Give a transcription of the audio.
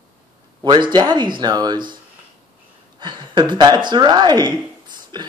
Where's Daddy's nose? That's right.